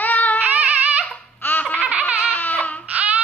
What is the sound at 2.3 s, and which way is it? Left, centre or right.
Baby cry, left.